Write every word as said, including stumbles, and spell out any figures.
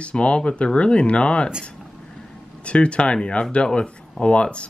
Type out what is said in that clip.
Small, but they're really not too tiny. I've dealt with a lot